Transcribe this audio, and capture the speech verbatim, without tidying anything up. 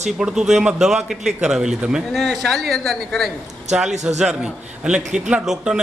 પડતું તો એમાં દવા કેટલી કરાવેલી તમે? એને ચાલીસ હજારની કરાવી. ચાલીસ હજારની. એટલે કેટલા ડૉક્ટરને?